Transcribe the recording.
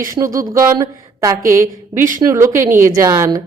বিষ্ণুদূতগণ তাকে বিষ্ণু লোকে নিয়ে যান।